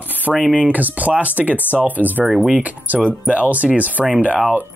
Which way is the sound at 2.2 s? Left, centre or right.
Centre.